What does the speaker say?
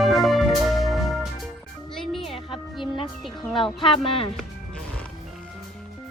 และนี่นะครับยิมนาสติกของเราภาพมา